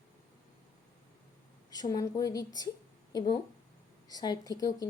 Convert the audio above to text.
সমান করে দিচ্ছি এবং সাইড থেকেও।